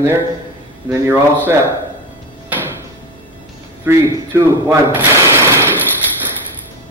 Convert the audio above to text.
There, and then you're all set. 3, 2, 1.